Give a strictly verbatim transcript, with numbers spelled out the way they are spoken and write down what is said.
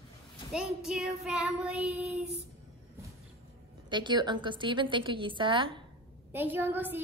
Thank you, families. Thank you, Uncle Steven. Thank you, Yisa. Thank you, Uncle Steve.